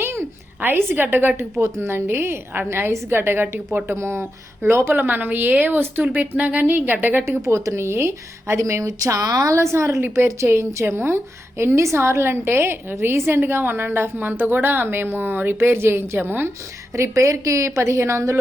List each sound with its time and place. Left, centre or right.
0.0 s a sound: right
1.5 s a woman's voice: right
7.4 s a woman's voice: right
9.6 s a woman's voice: right
16.9 s a woman's voice: right